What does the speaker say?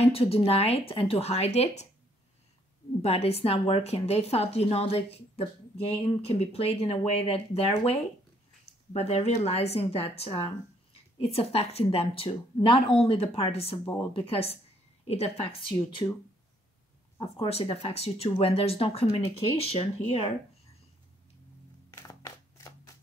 To deny it and to hide it, but it's not working. They thought, you know, that the game can be played in a way that their way, but they're realizing that it's affecting them too. Not only the parties involved, because it affects you too. Of course, it affects you too when there's no communication here.